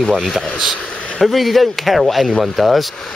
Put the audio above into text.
Anyone does. I really don't care what anyone does.